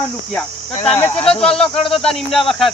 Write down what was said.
રૂપિયા. તો તમે કેટલો ચોલ્લો કરો તો તાન એમના વખત?